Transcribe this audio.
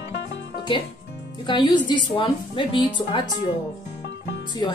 Okay, you can use this one maybe to add to your